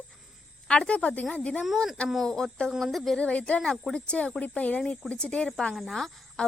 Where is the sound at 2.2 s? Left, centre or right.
Centre.